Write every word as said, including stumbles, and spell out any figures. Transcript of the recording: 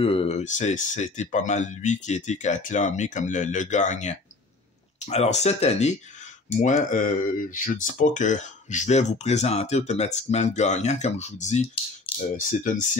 Euh, c'était pas mal lui qui a été acclamé comme le, le gagnant. Alors cette année, moi, euh, je dis pas que je vais vous présenter automatiquement le gagnant. Comme je vous dis, euh, c'est une science.